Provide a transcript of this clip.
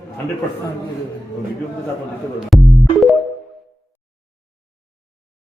100%। Video কিন্তু আপনারা দেখতে পারবেন।